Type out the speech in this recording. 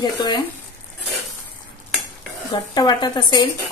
घेतोय. घट्ट वाटत असेल.